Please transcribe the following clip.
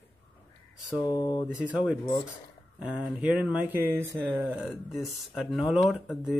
So this is how it works. And here in my case, this at no load,